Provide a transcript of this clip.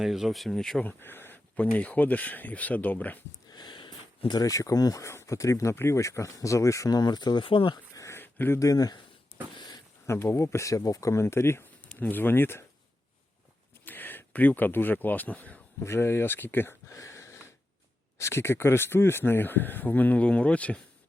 Нею зовсім нічого. По ній ходиш, і все добре. До речі, кому потрібна плівочка, залишу номер телефона людини або в описі, або в коментарі. Дзвоніть. Плівка дуже класна. Вже я скільки користуюсь нею в минулому році.